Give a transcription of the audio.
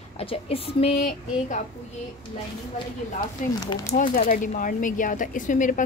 अच्छा, इसमें एक आपको ये लाइनिंग वाला, ये लास्ट टाइम बहुत ज़्यादा डिमांड में गया था। इसमें मेरे पास।